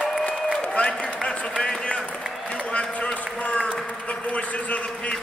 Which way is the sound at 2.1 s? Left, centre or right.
Centre.